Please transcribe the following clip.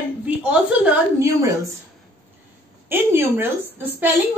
We also learn numerals. In numerals, the spelling